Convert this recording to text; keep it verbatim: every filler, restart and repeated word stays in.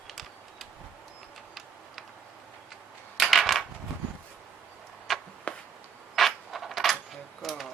แล้วก็